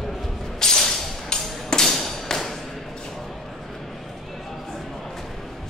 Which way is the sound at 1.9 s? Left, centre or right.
Centre.